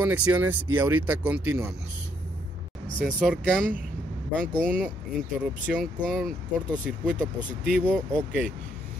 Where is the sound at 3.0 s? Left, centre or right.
Centre.